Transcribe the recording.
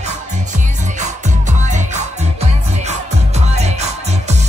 Tuesday, party. Wednesday, party.